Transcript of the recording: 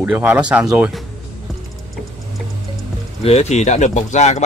Điều hòa lót sàn rồi. Ghế thì đã được bọc da các bác.